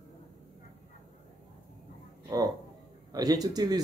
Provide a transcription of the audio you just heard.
Ó, a gente utiliza.